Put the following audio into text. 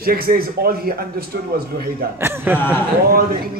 Sheikh says all he understood was Luhaidan. All the English.